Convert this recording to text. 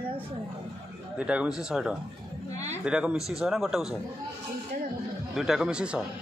ଦୁଇଟାକୁ ମିଶି 100 ଟଙ୍କା। ଦୁଇଟାକୁ ମିଶିକି 100 ନା ଗୋଟାକୁ 100? ଦୁଇଟାକୁ ମିଶି 100।